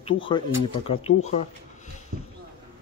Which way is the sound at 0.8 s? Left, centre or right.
Left.